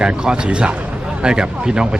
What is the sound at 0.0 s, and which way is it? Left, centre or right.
A man's voice, centre.